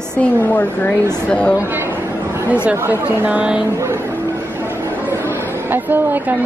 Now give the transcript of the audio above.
Seeing more grays though. These are 59. I feel like I'm